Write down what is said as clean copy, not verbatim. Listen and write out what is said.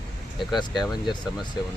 ఎక్కడ స్కావెంజర్ సమస్య.